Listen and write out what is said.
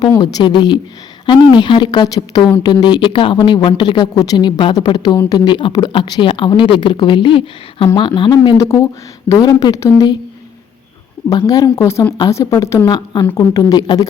వచ్చేది అని నిహారిక చెప్తూ ఉంటుంది. ఇక అవని ఒంటరిగా కూర్చొని బాధపడుతూ ఉంటుంది. అప్పుడు అక్షయ అవని దగ్గరకు వెళ్ళి, అమ్మ నానమ్మ ఎందుకు దూరం పెడుతుంది, బంగారం కోసం ఆశపడుతున్నా అనుకుంటుంది, అది.